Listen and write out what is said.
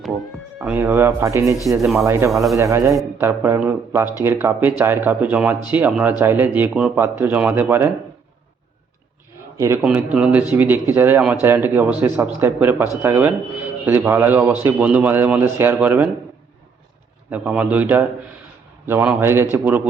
আমি এভাবে ফাটিয়ে নিচ্ছি যাতে মালাইটা ভালোভাবে দেখা যায়। তারপরে আমি প্লাস্টিকের কাপে, চায়ের কাপে জমাচ্ছি। আপনারা চাইলে যে কোনো পাত্রে জমাতে পারেন। এরকম নিত্য নতুন রেসিপি দেখতে চাইলে আমার চ্যানেলটিকে অবশ্যই সাবস্ক্রাইব করে পাশে থাকবেন। যদি ভালো লাগে অবশ্যই বন্ধু বান্ধবের মধ্যে শেয়ার করবেন। দেখো, আমার দইটা জমানো হয়ে গেছে পুরোপুরি।